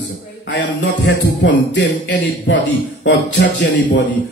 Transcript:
I am not here to condemn anybody or judge anybody.